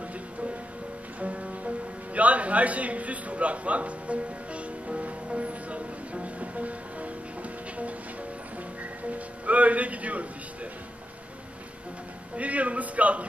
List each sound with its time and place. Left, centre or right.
1.2 s music: right
9.5 s a man's voice: right
12.4 s a man's voice: right